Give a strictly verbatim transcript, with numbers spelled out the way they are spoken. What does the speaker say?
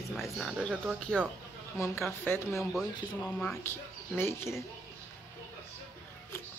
Mais nada, eu já tô aqui, ó, tomando café, tomei um banho, fiz uma make, make, né?